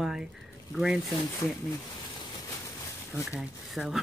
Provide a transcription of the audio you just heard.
My grandson sent me. Okay, so.